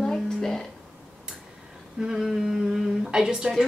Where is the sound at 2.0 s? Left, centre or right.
Centre.